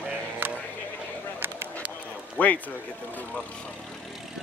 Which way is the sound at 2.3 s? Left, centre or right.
Left.